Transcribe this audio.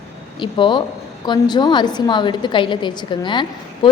இப்போது கொஞ்சம் அரிசி மாவு எடுத்து கையில் தேய்ச்சிக்கோங்க.